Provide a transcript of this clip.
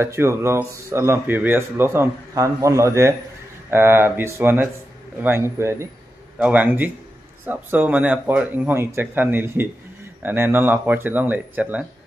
Chu vlogs along previous vlogs along than ponlo je, Biswanath vangji pu di. Ta vangji. Sapso mane apor inghong ikchek than neli. Mane non la apor chelongle chet lang.